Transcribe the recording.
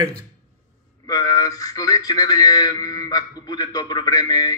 Sledeće nedelje, ako bude dobro vreme.